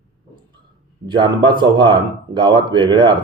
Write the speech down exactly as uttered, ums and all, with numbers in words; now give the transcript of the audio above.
जानबा चव्हाण गावात वेगळ्या.